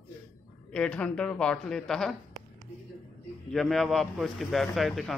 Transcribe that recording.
800 वाट लेता है। ये मैं अब आपको इसकी बैक साइड दिखाना।